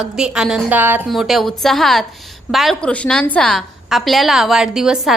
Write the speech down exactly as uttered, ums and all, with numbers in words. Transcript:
अगदी आनंदात, मोठ्या उत्साहात बाळकृष्णांचा आपल्याला वाढदिवस.